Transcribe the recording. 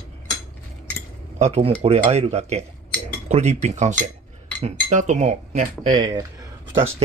あともうこれ和えるだけ。これで一品完成。うん。で、あともうね、蓋して。